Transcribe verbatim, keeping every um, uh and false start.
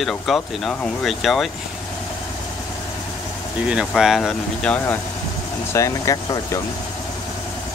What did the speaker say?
Chế độ cốt thì nó không có gây chói, chỉ khi nào pha lên mình mới chói thôi. Ánh sáng nó cắt rất là chuẩn.